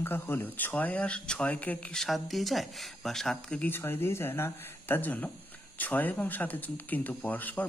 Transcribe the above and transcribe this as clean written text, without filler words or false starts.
হলেও 6 আর 6কে কি 7 দিয়ে যায় বা 7কে কি 6 দিয়ে যায় না, তার জন্য 6 এবং 7 কিন্তু পরস্পর।